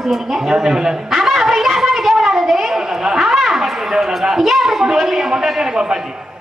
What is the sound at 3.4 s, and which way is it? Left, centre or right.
A woman's voice, centre.